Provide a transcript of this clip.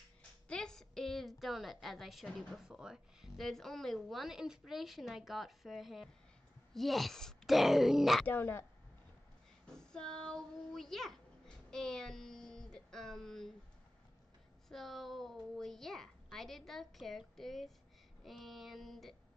This is Donut, as I showed you before. There's only one inspiration I got for him. Yes, Donut! Donut. So, yeah. And, so, yeah. I did the characters, and